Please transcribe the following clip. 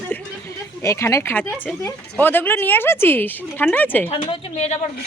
এখানে খাচ্ছে। ওদেরগুলো নিয়ে এসেছিস? ঠান্ডা আছে? ঠান্ডা হচ্ছে, মেয়ের আবার।